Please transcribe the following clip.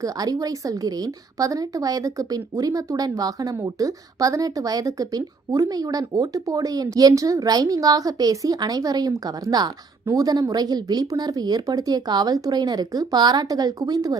அறிவுரை சொல்கிறேன். 18 வயதுக்கு பின் உரிமத்துடன் வாகனம் ஓட்டு, 18 வயதுக்கு பின் உரிமையுடன் ஓட்டு போடு என்று ரைமிங்காக பேசி அனைவரையும் கவர்ந்தார். நூதன முறையில் விழிப்புணர்வு ஏற்படுத்திய காவல்துறையினருக்கு பாராட்டுகள் குவிந்து.